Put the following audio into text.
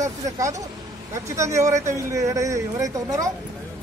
కాదు. ఖచ్చితంగా ఎవరైతే వీళ్ళు ఎవరైతే ఉన్నారో.